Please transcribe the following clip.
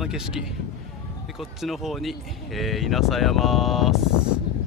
景色で、こっちの方に、稲佐山。